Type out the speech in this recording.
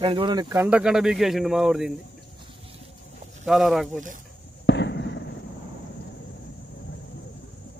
కానీ చూడండి, కండ కండ బీకేసిండు మా వాడు దీన్ని, చాలా రాకపోతే.